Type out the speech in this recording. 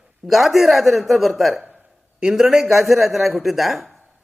ಗಾಧಿರಾಜನ ಹತ್ರ ಬರ್ತಾರೆ. ಇಂದ್ರನೇ ಗಾಧಿರಾಜನಾಗಿ ಹುಟ್ಟಿದ್ದ.